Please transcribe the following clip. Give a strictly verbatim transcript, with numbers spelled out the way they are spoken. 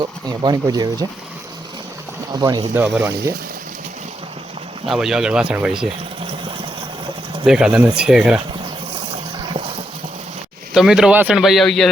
અહીંયા પાણી પહોંચી આવ્યું છે. આ પાણી દવા ભરવાની છે. આ બાજુ આગળ વાસણભાઈ છે, દેખાતા નથી છે ખરા. તો મિત્રો, વાસણભાઈ આવી ગયા.